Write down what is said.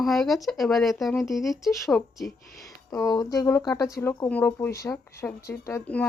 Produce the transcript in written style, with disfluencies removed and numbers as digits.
হয়ে গেছে। এবার এতে আমি দিয়ে দিচ্ছি সবজি। তো যেগুলো কাটা ছিল কুমড়ো, পুঁই শাক সবজিটা।